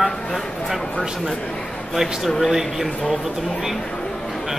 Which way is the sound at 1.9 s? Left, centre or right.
Centre.